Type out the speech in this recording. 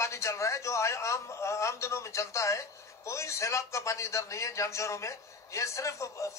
पानी चल रहा है जो आम दिनों में चलता है। कोई सैलाब का पानी इधर नहीं है जामशोरो में, ये सिर्फ।